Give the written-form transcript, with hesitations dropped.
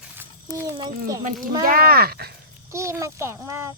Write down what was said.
ที่มันแข็ง มันกินหญ้า ที่มันแข็งมาก